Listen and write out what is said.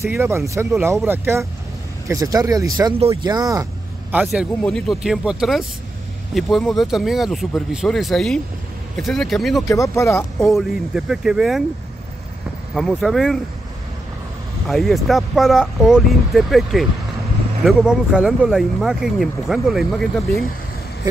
Seguir avanzando la obra acá, que se está realizando ya hace algún bonito tiempo atrás. Y podemos ver también a los supervisores ahí. Este es el camino que va para Olintepeque, vean. Vamos a ver. Ahí está para Olintepeque. Luego vamos jalando la imagen y empujando la imagen también.